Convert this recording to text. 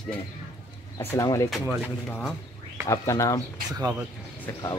अस्सलाम वालेकुम। वालेकुम सलाम। आपका नाम? सखावत। सखावत।